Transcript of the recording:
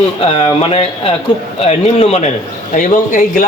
মানে খুব নিম্নমানের এবং এই গ্লাস।